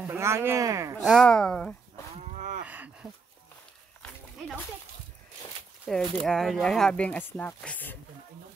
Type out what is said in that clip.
Oh. There they are. They are having a snacks.